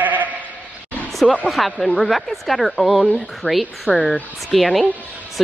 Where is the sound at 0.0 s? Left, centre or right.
Right.